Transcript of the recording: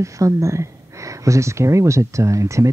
Fun though. Was it scary? Was it intimidating?